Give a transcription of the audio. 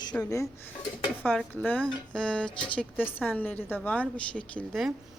Şöyle farklı çiçek desenleri de var bu şekilde.